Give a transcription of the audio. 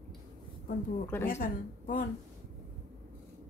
Pun, Bu, ngeten, pun.